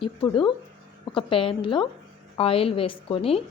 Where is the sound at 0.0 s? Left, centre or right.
Centre.